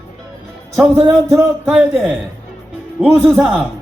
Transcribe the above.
청소년 트롯 가요제 우수상.